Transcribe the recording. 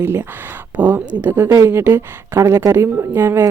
അപ്പോൾ ഇതൊക്കെ കഴിഞ്ഞിട്ട് കടലക്കറിയും ഞാൻ വേഗം.